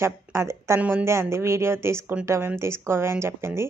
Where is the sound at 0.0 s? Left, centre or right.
Right.